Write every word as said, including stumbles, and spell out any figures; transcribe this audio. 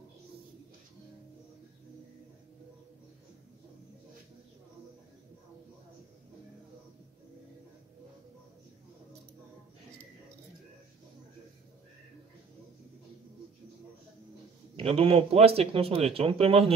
Я думал пластик, но смотрите, он примагнитился.